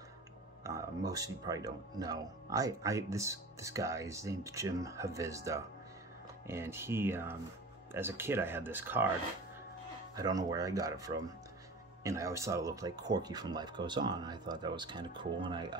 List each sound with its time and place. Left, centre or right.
0.7 s speech: centre
10.1 s speech: centre